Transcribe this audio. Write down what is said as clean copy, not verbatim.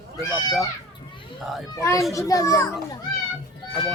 দেবো আপনারা এই পথ শিশুদের জন্য এবং।